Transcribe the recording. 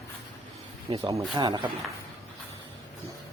นี่25,000นะครับ